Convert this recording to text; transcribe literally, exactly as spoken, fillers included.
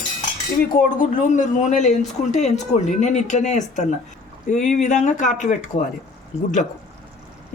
ఇవి కోడిగుడ్లు మీరు నూనెలో ఎంచుకుంటే ఎంచుకోండి, నేను ఇట్లనే వేస్తాను. ఈ విధంగా కాట్లు పెట్టుకోవాలి గుడ్లకు.